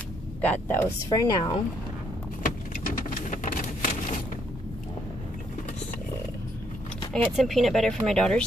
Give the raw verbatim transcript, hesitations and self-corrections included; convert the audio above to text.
Got those for now. Let's see. I got some peanut butter for my daughter's.